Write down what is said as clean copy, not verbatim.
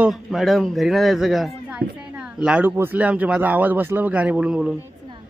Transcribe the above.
Madam, घरी नाही जायचं का? जायचंय ना. लाडू पोचले आमचे. माझा आवाज बसला बघ गाणे बोलून बोलून. तेच ना.